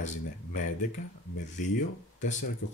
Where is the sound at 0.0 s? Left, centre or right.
Left.